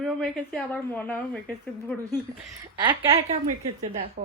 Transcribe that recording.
আমিও মেখেছি, আবার মনাও মেখেছে বোরোলিন, একা একা মেখেছে দেখো।